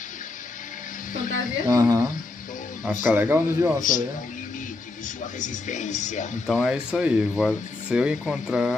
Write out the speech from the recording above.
Fantasia? Aham. Vai ficar legal no João, sabe? Ao limite de sua resistência. Então é isso aí. Se eu encontrar.